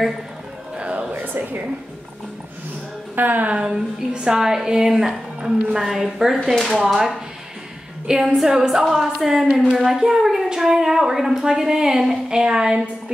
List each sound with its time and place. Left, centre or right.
0.9 s a sound: right
3.2 s speech: right
3.6 s a woman's voice: centre
8.4 s a woman's voice: centre